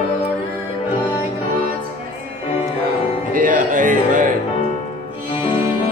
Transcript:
Ordered by God's hand. Yeah, amen.